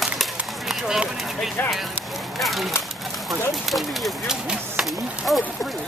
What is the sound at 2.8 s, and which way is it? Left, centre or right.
Bird, centre.